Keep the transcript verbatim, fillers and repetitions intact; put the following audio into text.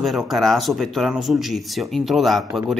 Per Roccaraso, Pettorano sul Gizio, Introdacqua,